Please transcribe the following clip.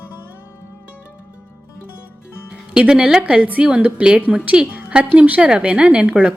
ಇದನ್ನೆಲ್ಲ ಕಲಸಿ ಒಂದು ಪ್ಲೇಟ್ ಮುಚ್ಚಿ 10 ನಿಮಿಷ ರವೆನ ನೆನ್ಕೊಳ್ಳೋಕೆ.